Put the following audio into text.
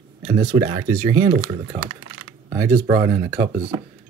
And this would act as your handle for the cup. I just brought in a cup as